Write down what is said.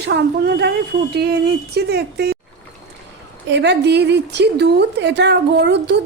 সম্পূর্ণটা আমি ফুটিয়ে নিচ্ছি দেখতেই। এবার দিয়ে দিচ্ছি দুধ, এটা গরুর দুধ।